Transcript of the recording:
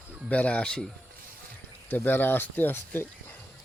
বেড়া আসি। তো বেড়া আসতে আসতে।